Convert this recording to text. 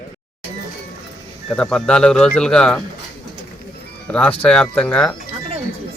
గత 14 రోజులుగా రాష్ట్ర వ్యాప్తంగా.